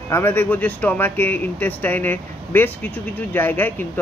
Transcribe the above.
আমরা দেখবো যে স্টমাকে, ইন্টেস্টাইনে, বেশ কিছু কিছু জায়গায় কিন্তু।